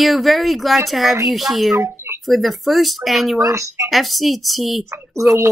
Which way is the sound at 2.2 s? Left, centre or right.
Centre.